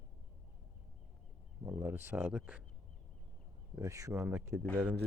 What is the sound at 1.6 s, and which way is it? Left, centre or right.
Speech, right.